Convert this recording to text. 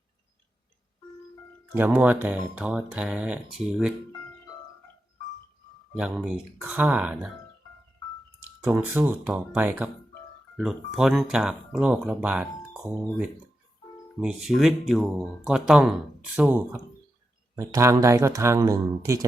อย่ามัวแต่ท้อแท้ชีวิต ยังมีค่านะ จงสู้ต่อไปครับ หลุดพ้นจากโรคระบาดโควิด มีชีวิตอยู่ก็ต้องสู้ครับ ไม่ทางใดก็ทางหนึ่งที่จะ